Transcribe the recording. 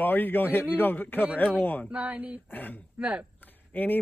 Are you gonna hit? You're gonna cover everyone. Miny, mo. Any,